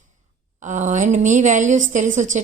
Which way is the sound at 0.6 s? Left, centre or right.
Right.